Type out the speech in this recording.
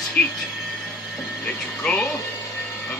Heat. Let you go?